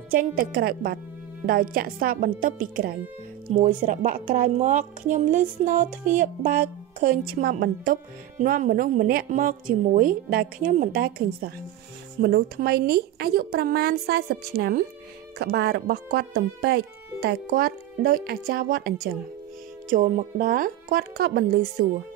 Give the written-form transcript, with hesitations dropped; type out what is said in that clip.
ចេញទៅក្រៅបាត់ ដោយចាក់សោបន្ទប់ពីក្រៅ។ មួយស្របក់ក្រោយមកខ្ញុំឮស្នូរទ្វារបើកឃើញឆ្មាំបន្ទប់នាំមនុស្សម្នាក់មកជាមួយដែលខ្ញុំមិនដែលឃើញសោះ។ មនុស្សថ្មីនេះអាយុប្រមាណ40ឆ្នាំ ក្បាលរបស់គាត់ទំពែក តែគាត់ដូចអាចារ្យវត្តអញ្ចឹង។ ចូលមកដល់គាត់ក៏បន្លឺសួរ។